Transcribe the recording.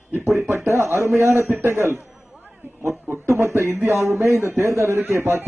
இப்படிப்பட்ட அருமையான திட்டங்கள் ஒட்டுமொத்த இந்தியாவுமே இந்த தேர்தல் அறிக்கையை பார்த்து.